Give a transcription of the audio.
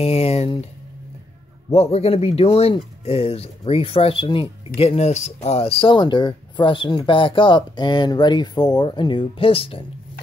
And what we're going to be doing is refreshing, getting this cylinder freshened back up and ready for a new piston.